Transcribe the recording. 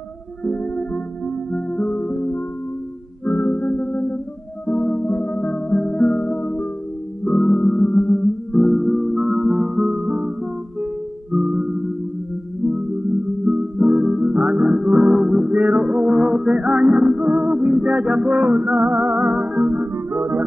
Añandúgui che ro'ópe, añandúguinte ajapóta.